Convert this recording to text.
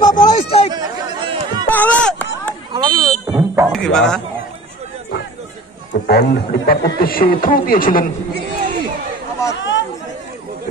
বল রিম্পার উদ্দেশ্যে থ্রু দিয়েছিলেন।